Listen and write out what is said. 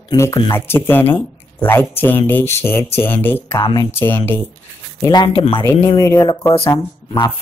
మీకు నచ్చితేనే లైక్ చేయండి, షేర్ చేయండి, కామెంట్ చేయండి. ఇలాంటి మరిన్ని వీడియోల కోసం మా